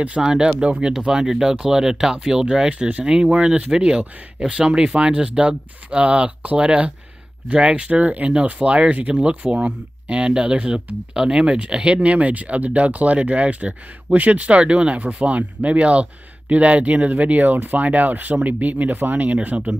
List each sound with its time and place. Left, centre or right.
0.0 s speech: right
0.6 s speech: right
7.9 s speech: right
19.4 s speech: right